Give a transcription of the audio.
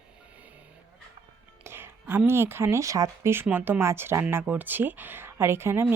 আমি এখানে 7 পিস মতো মাছ রান্না করছি। আর এখানে আমি